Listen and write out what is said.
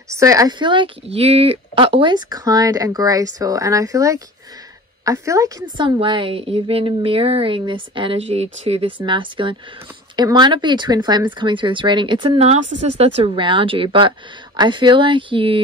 So I feel like you are always kind and graceful, and I feel like in some way you've been mirroring this energy to this masculine. It might not be a twin flame that's coming through this reading. It's a narcissist that's around you, but I feel like you